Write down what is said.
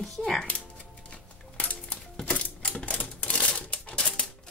Here.